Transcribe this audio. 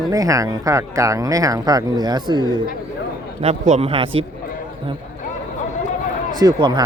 ในห่างภาคกลางในห่างภาคเหนือซื้อ นะครับขวม50นะครับ ซื้อขวม